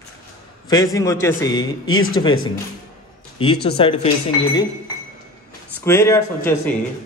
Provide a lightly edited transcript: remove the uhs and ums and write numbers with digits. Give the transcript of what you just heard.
Facing వచ్చేసి east facing, east side facing ఇది. Square yards వచ్చేసి